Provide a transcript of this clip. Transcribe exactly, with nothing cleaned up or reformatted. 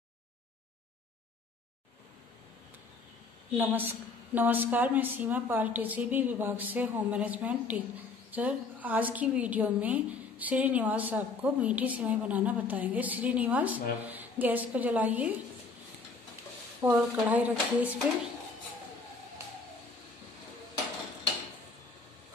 नमस्कार नमस्कार, मैं सीमा पाल टीसीबी विभाग से home management teacher. आज की वीडियो में श्रीनिवास आपको मीठी सेवई बनाना बताएंगे। श्रीनिवास, गैस को जलाइए और कढ़ाई रखिए इस पर।